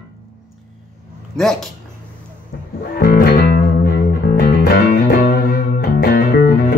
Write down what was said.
Neck.